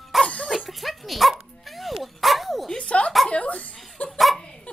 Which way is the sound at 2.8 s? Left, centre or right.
Left.